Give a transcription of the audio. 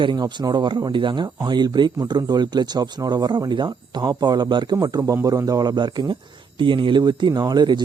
Steering ஆப்ஷனோட வர்ற வண்டி தாங்க. ஆயில் பிரேக் மற்றும் டுவல் கிளச் ஆப்ஷனோட வர்ற வண்டி தான். டாப் அவைலபிளாக இருக்குது மற்றும் பம்பர் வந்து அவைலபிளாக இருக்குங்க. TN 74.